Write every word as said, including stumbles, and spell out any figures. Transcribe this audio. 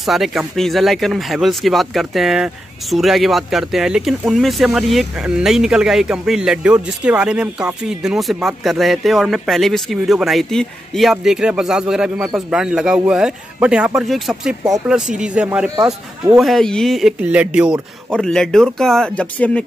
सारे कंपनीज है, लाइक हम हैवल्स की बात करते हैं, सूर्या की बात करते हैं, लेकिन उनमें से हमारी एक नई निकल गई कंपनी लेड्योर, जिसके बारे में हम काफ़ी दिनों से बात कर रहे थे और हमने पहले भी इसकी वीडियो बनाई थी। ये आप देख रहे हैं बजाज वगैरह भी हमारे पास ब्रांड लगा हुआ है, बट यहाँ पर जो एक सबसे पॉपुलर सीरीज़ है हमारे पास वो है ये एक लेड्योर। और लेड्योर का जब से हमने